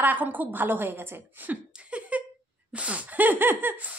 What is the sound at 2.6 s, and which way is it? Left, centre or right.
Speech, right.